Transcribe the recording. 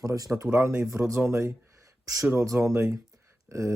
Można powiedzieć naturalnej, wrodzonej, przyrodzonej.